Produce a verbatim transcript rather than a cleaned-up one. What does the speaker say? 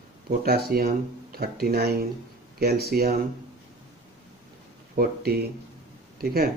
Potassium thirty nine, calcium forty, ठीक है।